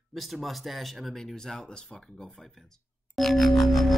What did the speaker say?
Mr. Mustache, MMA News out. Let's fucking go, fight fans.